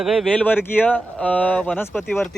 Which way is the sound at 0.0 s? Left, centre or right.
Centre.